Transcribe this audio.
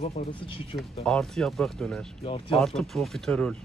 Kebap arası çiğ köfte. Artı yaprak döner. Artı Artı profiterol.